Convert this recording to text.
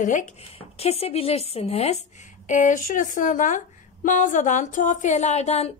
Kesebilirsiniz. Şurasına da mağazadan, tuhafiyelerden.